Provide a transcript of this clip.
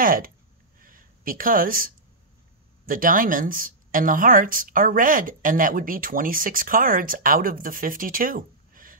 Because the diamonds and the hearts are red, and that would be 26 cards out of the 52.